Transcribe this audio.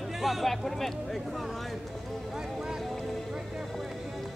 Come on, Quack, put him in. Hey, come on, Ryan. Right, Quack. Right there for you, kid.